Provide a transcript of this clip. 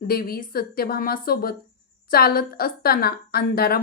देवी सत्यभामासोबत चालत असताना अंधारा.